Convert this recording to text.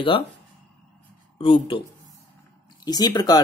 √2। इसी प्रकार।